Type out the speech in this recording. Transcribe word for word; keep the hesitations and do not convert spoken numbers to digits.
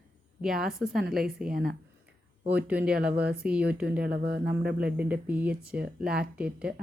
Gases analyse ചെയ്യാനാണ്. O ടുവിൻ്റെ അളവ്, സി ഒ ടുവിൻ്റെ അളവ്, നമ്മുടെ ബ്ലഡിൻ്റെ P H, lactate.